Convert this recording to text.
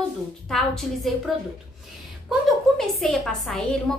Produto, tá? Utilizei o produto. Quando eu comecei a passar ele, uma